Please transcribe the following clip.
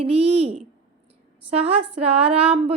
సహస్రారాంబుజ.